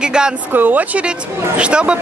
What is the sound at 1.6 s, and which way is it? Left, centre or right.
Speech, centre.